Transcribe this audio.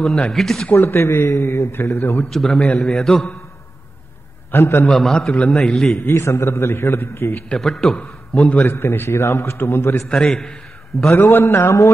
ಗಿಟ್ಟಿಸಿಕೊಳ್ಳುತ್ತೇವೆ ಅಂತ ಹೇಳಿದ್ರೆ ಹುಚ್ಚು ಭ್ರಮೆ ಅಲ್ವೇ ಅದು ಅಂತನ್ನುವ ಮಾತುಗಳನ್ನ ಇಲ್ಲಿ ಈ ಸಂದರ್ಭದಲ್ಲಿ ಹೇಳೋದಿಕ್ಕೆ ಇಷ್ಟಪಟ್ಟು ಮುಂದುವರಿಸ್ತೇನೆ. ಶ್ರೀರಾಮಕೃಷ್ಣ ಮುಂದುವರಿಸ್ತಾರೆ, ಭಗವನ್ ನಾಮೋ.